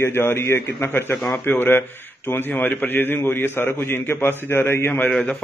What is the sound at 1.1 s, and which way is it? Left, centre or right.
Speech, centre.